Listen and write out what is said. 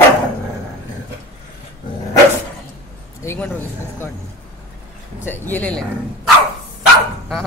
एक मिनट रुकिए, इसको ये ले लें। हाँ।